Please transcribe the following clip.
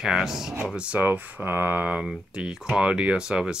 Cast of itself, the quality itself is